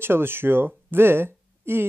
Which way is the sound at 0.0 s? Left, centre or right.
Right.